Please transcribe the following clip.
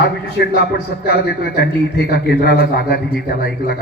बिजू शेठला आपण सत्कार देतोय, त्यांनी इथे एका केंद्राला जागा दिली, त्याला 1 लाख.